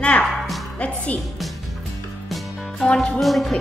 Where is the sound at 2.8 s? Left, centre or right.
Centre.